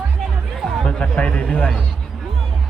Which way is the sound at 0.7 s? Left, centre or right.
Left.